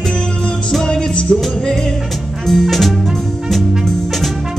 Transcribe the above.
It looks like it's gonna hail.